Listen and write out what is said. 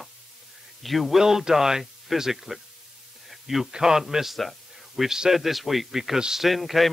You will die physically. You can't miss that. We've said this week, because sin came